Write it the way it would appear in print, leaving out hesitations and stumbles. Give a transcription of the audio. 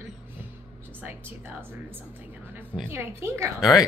Just like 2000 something, I don't know. Yeah. Anyway, Mean Girls. All right.